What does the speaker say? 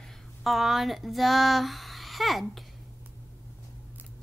On the head.